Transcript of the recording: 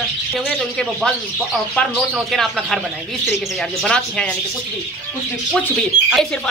होंगे तो उनके वो बाल पर नोच नोच के ना अपना घर बनाएंगे। इस तरीके से यार ये बनाती हैं, यानी कि कुछ भी कुछ भी कुछ भी। ये सिर्फ।